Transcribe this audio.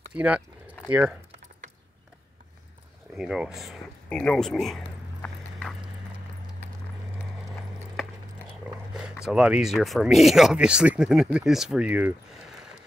Peanut, here. He knows. He knows me. So it's a lot easier for me, obviously, than it is for you.